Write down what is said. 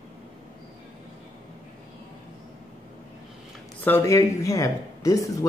So there you have it. This is what